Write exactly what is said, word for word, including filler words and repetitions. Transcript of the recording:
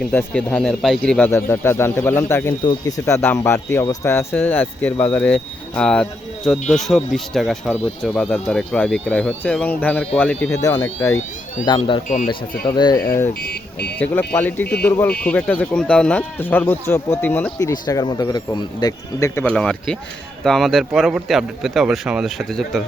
কিন্তু আজকে ধানের পাইকারি বাজার দরটা জানতে পারলাম, তা কিন্তু কিছুটা দাম বাড়তি অবস্থায় আছে। আজকের বাজারে চোদ্দোশো বিশ টাকা সর্বোচ্চ বাজার দরে ক্রয় বিক্রয় হচ্ছে এবং ধানের কোয়ালিটি ভেদে অনেকটাই দাম দর কম বেশ আছে। তবে আহ, যেগুলো কোয়ালিটি একটু দুর্বল, খুব একটা যে কম তাও না, তো সর্বোচ্চ প্রতি মনে তিরিশ টাকার মতো করে কম দেখ- দেখতে পেলাম আর কি। তো আমাদের পরবর্তী আপডেট পেতে অবশ্যই আমাদের সাথে যুক্ত।